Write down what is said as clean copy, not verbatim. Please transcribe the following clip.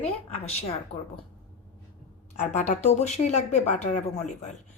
আবার শেয়ার করব। আর বাটার তো অবশ্যই লাগবে, বাটার এবং অলিভ অয়েল।